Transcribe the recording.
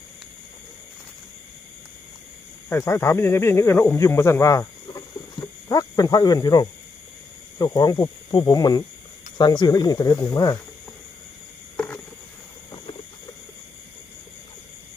ไอ้สายถามยังไงพี่ยังเอื้อนว่าอมยิ้มมาสั่นว่า ทักเป็นพระเอื้อนพี่น้อง เจ้าของผู้ผมเหมือน สั่งซื้อในอินเทอร์เน็ตนี่มา